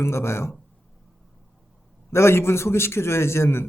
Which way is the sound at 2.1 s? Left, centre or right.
Left.